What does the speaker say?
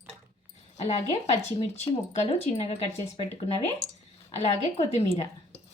అలాగే పచ్చిమిర్చి ముక్కలు చిన్నగా కట్ చేసి పెట్టుకున్నవి, అలాగే కొత్తిమీర.